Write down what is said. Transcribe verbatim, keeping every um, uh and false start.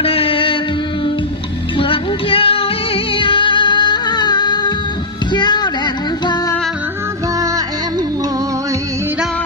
Đèn mượn chiếu chiếu đèn ra ra em ngồi đó.